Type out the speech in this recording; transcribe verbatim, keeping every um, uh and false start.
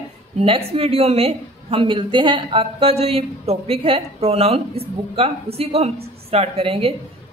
Next video में हम मिलते हैं। आपका जो ये टॉपिक है प्रोनाउन इस बुक का, उसी को हम स्टार्ट करेंगे।